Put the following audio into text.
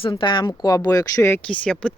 Хризантемку, або якщо якісь є питання.